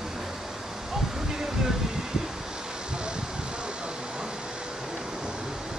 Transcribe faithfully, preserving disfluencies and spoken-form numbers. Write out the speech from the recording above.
아, 그렇게 생각해야지.